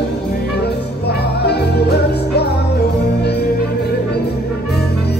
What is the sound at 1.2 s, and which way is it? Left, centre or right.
Music, left.